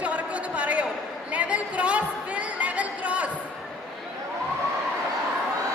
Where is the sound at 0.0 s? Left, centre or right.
Right.